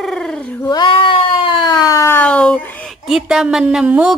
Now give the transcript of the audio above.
Wow, kita menemukan.